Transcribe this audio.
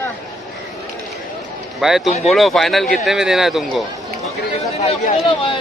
भाई तुम बोलो फाइनल कितने में देना है तुमको?